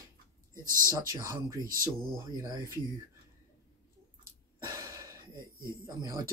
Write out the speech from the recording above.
It's such a hungry saw, you know, if you, I mean, I